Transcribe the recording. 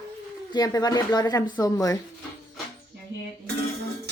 เตรียมไปวัดเรียบร้อยแล้วท่านผู้ชมเลย อย่าเฮ็ดอย่าเฮ็ดเนาะ